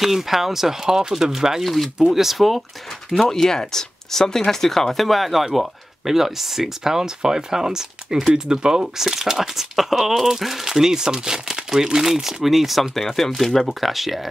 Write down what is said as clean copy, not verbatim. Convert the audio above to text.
£15, so half of the value we bought this for? Not yet. Something has to come. I think we're at like what? Maybe like £6, £5, including the bulk, £6. Oh, we need something. We need something. I think I'm doing Rebel Clash, yeah.